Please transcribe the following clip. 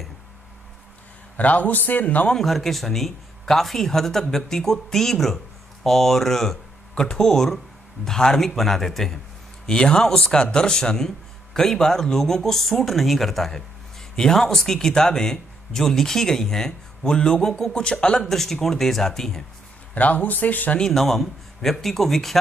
हैं। राहु से नवम घर के शनि काफी हद तक व्यक्ति को तीव्र और कठोर धार्मिक बना देते हैं। यहां उसका दर्शन कई बार लोगों को सूट नहीं करता है। यहां उसकी किताबें जो लिखी गई हैं वो लोगों को कुछ अलग दृष्टिकोण दे जाती हैं। राहु से शनि नवम व्यक्ति को विख्यात।